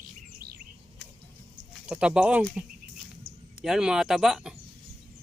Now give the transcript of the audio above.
Tatabaong. Yan, mga taba.